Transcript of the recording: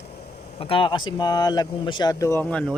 Pagka kasi malagong masyado ang ano,